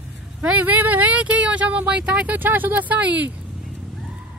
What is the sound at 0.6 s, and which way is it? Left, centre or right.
Speech, right.